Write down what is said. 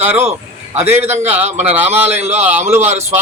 అదేవిధంగా మన రామాలయంలో రాములు వారి స్వామి.